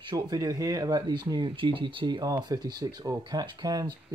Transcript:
Short video here about these new GTT R56 oil catch cans.